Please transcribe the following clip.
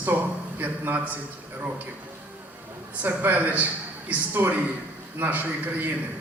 115 років. Це велич історії нашої країни.